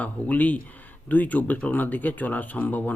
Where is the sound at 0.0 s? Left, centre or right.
Left.